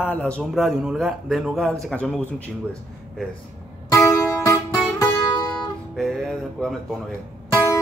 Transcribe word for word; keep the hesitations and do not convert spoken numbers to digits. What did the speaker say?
A la sombra de un de nogal. Esa canción me gusta un chingo. Es, es, es, dame el tono bien.